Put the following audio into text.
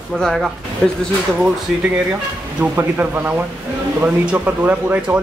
मज़ा आएगा। This is the whole seating area जो ऊपर की तरफ बना हुआ है, तो मतलब नीचे ऊपर दो है पूरा। It's all.